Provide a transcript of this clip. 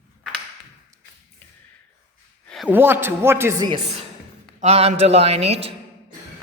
What is this? Underline it.